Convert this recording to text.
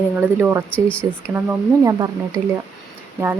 നിങ്ങളിതിൽ ഉറച്ച് വിശ്വസിക്കണം എന്നൊന്നും ഞാൻ പറഞ്ഞിട്ടില്ല. ഞാൻ.